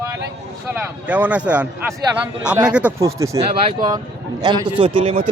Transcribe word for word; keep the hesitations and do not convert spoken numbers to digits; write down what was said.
ওয়ালাইকুম সালাম। কেমন আছেন? আছি আলহামদুলিল্লাহ। আপনাকে তো খুঁজতেছি। হ্যাঁ ভাই, কোন? এখন তো চৈতিলি।